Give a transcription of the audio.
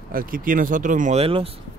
Aquí tienes otros modelos.